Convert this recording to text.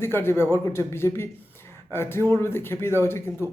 কার্যে ব্যবহার করছে বিজেপি, তৃণমূল বিরুদ্ধে খেপিয়ে দেওয়া হয়েছে, কিন্তু।